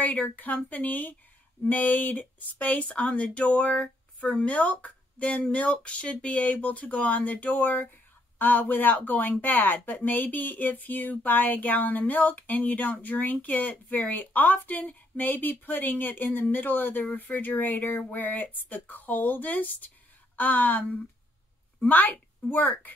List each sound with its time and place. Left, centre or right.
0.0 s speech: left
21.8 s speech: left